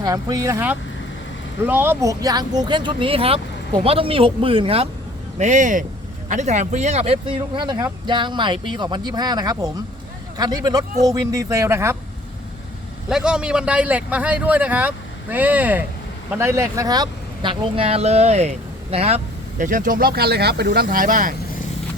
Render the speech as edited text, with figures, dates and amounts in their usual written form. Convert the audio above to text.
ถมฟรีนะครับ ล้อบวกยางฟูเคนชุดนี้ครับ ผมว่าต้องมี 60,000ครับ นี่ อันนี้แถมฟรีให้กับ FC ทุกท่านนะครับ ยางใหม่ปี 2025 นะครับผม คันนี้เป็นรถ 4 wheel ดีเซลนะครับ และก็มีบันไดเหล็กมาให้ด้วยนะครับ นี่ บันไดเหล็กนะครับ จากโรงงานเลยนะครับ เดี๋ยวเชิญชมรอบคันเลยครับ ไปดูด้านท้ายบ้าง